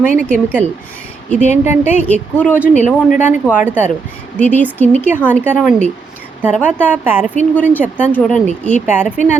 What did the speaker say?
Chemical. ఇదేంటంటే ఎక్కువ రోజు నిల్వ ఉండడానికి వాడతారు. ఇది స్కిన్కి హానికరం అండి. తర్వాత పారఫిన్ గురించి చెప్తాను చూడండి. ఈ పారఫిన్.